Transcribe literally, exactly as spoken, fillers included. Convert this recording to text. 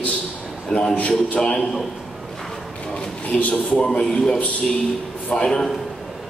And on Showtime. Uh, he's a former U F C fighter.